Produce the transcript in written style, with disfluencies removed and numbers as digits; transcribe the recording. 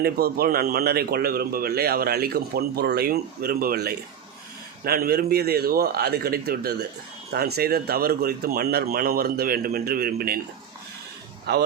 நினைப்பது போல் நான் மன்னரை கொல்ல விரும்பவில்லை. அவர் அளிக்கும் பொன் பொருளையும் விரும்பவில்லை. நான் விரும்பியது எதுவோ அது கிடைத்துவிட்டது. தான் செய்த தவறு குறித்து மன்னர் மனம் வருந்த வேண்டுமென்று விரும்பினேன். அவர்.